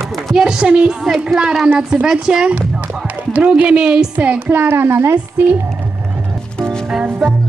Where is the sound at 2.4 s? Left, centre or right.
Right.